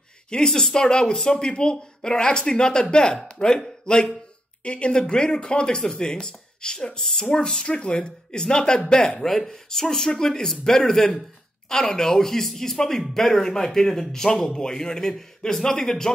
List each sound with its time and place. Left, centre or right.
0.3 s speech: centre
7.0 s speech: centre
7.6 s speech: left